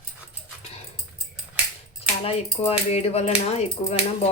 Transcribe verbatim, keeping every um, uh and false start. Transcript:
చాలా ఎక్కువ వేడి వలన ఎక్కువగా.